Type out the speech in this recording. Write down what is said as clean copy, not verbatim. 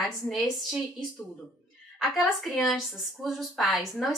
Neste estudo. Aquelas crianças cujos pais não